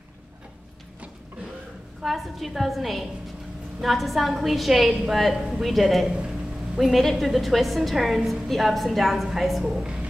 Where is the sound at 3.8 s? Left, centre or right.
Centre.